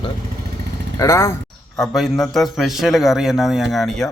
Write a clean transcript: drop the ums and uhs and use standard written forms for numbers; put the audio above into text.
എടാ, അപ്പോൾ ഇന്നത്തെ സ്പെഷ്യൽ കറി എന്നാന്ന് ഞാൻ കാണിക്കാം.